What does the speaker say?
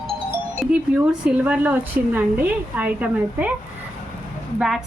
ఇది ప్యూర్ సిల్వర్లో వచ్చిందండి ఐటమ్ అయితే. బ్యాక్.